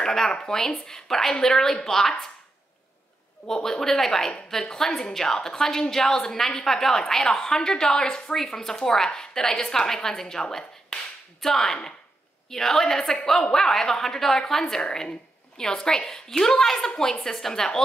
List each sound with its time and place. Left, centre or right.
0.0 s a woman's voice: centre
3.4 s a woman's voice: centre
14.8 s a woman's voice: left